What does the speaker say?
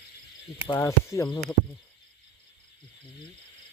ปลาเสี่ยมนะครับ